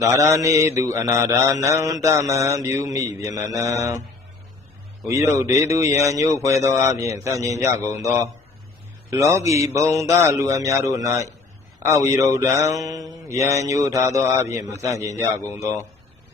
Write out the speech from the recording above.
Saraṇesu anādānaṃ tamahaṃ brūmi brāhmaṇaṃ. Viruddhesu ရန်ငြိုးဖွဲ့သောအားဖြင့် ဆန့်ကျင်ကြကုန်သော လောကီဘုံသားလူအများတို့၌ aviruddhaṃ ရန်ငြိုးထားသောအားဖြင့် မဆန့်ကျင်ကြကုန်သော။